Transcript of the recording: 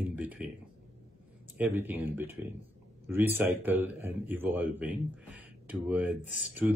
In between, everything in between, recycled and evolving towards to